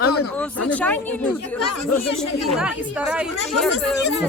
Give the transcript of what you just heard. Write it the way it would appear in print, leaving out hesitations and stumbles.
О, звичайні люди розуміють, що війна, і стараються як.